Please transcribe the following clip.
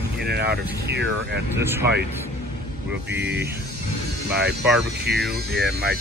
In and out of here at this height will be my barbecue and my